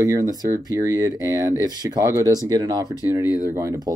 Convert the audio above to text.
Here in the third period, and if Chicago doesn't get an opportunity, they're going to pull